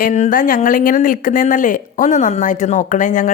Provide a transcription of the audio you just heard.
എന്താ ഞങ്ങളിങ്ങനെ നിൽക്കുന്നതെന്നല്ലേ, ഒന്ന് നന്നായിട്ട് നോക്കണേ. ഞങ്ങൾ.